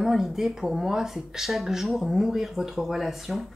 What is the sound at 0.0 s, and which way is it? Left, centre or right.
Speech, centre.